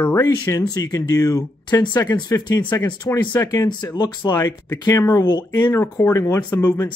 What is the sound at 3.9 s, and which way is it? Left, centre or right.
Speech, left.